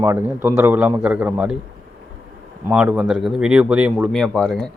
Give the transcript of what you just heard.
மாடுங்க. தொந்தரவு இல்லாமல் கறக்கிற மாதிரி மாடு வந்திருக்குது. வீடியோ பதிவை முழுமையாக பாருங்கள்.